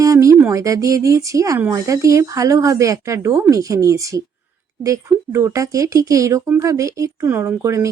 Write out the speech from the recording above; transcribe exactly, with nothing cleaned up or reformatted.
আমি ময়দা দিয়ে দিয়েছি আর ময়দা দিয়ে ভালোভাবে একটা ডো মেখে নিয়েছি। দেখুন, ডোটাকে ঠিক এইরকমভাবে একটু নরম করে।